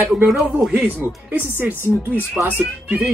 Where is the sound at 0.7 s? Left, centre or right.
Right.